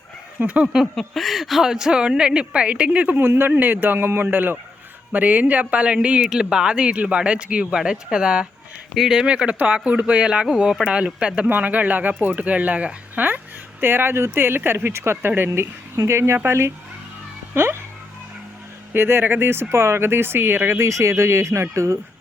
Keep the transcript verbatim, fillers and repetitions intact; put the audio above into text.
అవి చూడండి, ఫైటింగ్కి ముందుండి దొంగ ముండలు. మరి ఏం చెప్పాలండి, వీటి బాధ వీటిని పడవచ్చు, ఇవి పడవచ్చు కదా. ఈడేమో ఇక్కడ తోక ఊడిపోయేలాగా ఊపడాలు, పెద్ద మొనగాళ్ళలాగా పోటుగాళ్ళలాగా. తీరా చూస్తే వెళ్ళి కరిపించుకొస్తాడండి. ఇంకేం చెప్పాలి? ఏదో ఎరగదీసి పొరగదీసి ఎరగదీసి ఏదో చేసినట్టు.